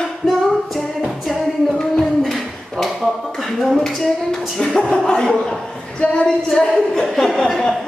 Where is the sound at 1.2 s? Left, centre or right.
Centre.